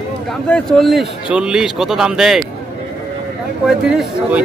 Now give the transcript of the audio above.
দাম তো 40। 40। কত দাম দেয়? 35।